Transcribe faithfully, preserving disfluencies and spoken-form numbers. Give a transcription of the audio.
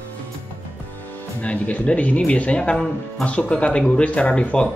Nah, jika sudah di sini biasanya akan masuk ke kategori secara default.